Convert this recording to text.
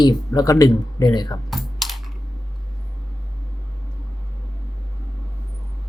บแล้วก็ดึงได้เลยครับ